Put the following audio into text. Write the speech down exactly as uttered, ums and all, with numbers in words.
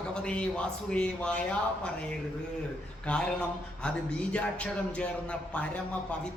ഭഗവതേ വാസുദേവായ പറയരുത്. കാരണം അത് ബീജാക്ഷരം ചേർന്ന പരമ പവിത്ര.